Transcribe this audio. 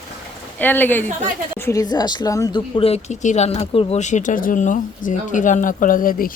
এর লেগেই দিত। ফ্রিজে আসলাম দুপুরে কি কি রান্না করব সেটার জন্য, যে কি রান্না করা যায় দেখি।